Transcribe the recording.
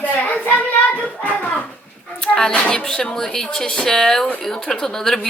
Ale nie przejmujcie się, jutro to nadrobi.